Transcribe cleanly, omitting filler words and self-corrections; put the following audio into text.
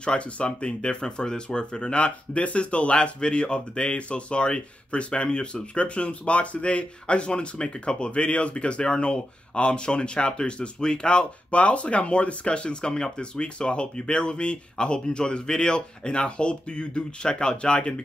Try to something different for this Worth It or Not. This is the last video of the day, so sorry for spamming your subscriptions box today. I just wanted to make a couple of videos because there are no shonen chapters this week out, but I also got more discussions coming up this week, so I hope you bear with me. I hope you enjoy this video, and I hope you do check out Jagen.